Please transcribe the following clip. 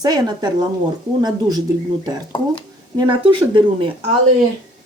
Це я натерла моркву на дуже дрібну тертку. Не на ту, що деруни, але.